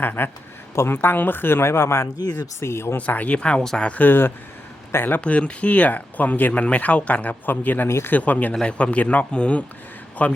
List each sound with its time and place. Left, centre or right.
0.0 s speech: left
3.1 s speech: left
3.6 s speech: centre
3.8 s speech: left
5.2 s speech: centre
7.9 s speech: left
8.1 s speech: left